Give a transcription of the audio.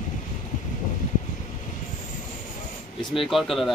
इसमें एक और कलर।